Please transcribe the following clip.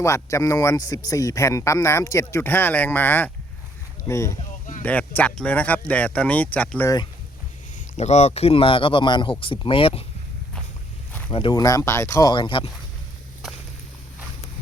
วัตต์จำนวน 14 แผ่นปั๊มน้ำ 7.5 แรงม้า นี่แดดจัดเลยนะครับ แดดตอนนี้จัดเลย แล้วก็ขึ้นมาก็ประมาณ 60 เมตร มาดูน้ำปลายท่อกันครับ